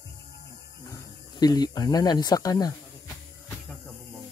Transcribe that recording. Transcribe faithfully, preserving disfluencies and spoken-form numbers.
Pili, ano na, nisa ka na.